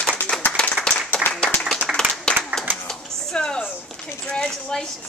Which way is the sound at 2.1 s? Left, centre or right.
Centre.